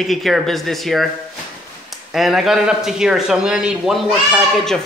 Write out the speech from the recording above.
Taking care of business here. And I got it up to here, so I'm going to need one more package of